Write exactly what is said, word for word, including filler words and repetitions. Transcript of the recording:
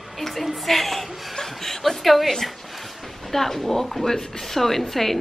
It's insane. Let's go in. That walk was so insane.